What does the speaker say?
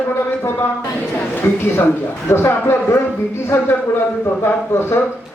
गुलामीत होता? ब्रिटिशांच्या. जसा आपला देश ब्रिटिशांच्या गुलामीत होता, तसंच.